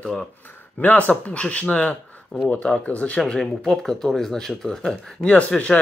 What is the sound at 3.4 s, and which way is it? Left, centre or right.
Speech, centre.